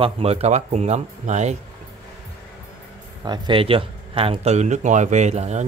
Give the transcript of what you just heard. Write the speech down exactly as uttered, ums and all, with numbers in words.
Vâng, mời các bác cùng ngắm. Đấy. Đấy, phê chưa? Hàng từ nước ngoài về là nó.